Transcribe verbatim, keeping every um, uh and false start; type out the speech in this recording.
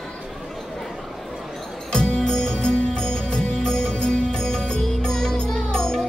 Sita.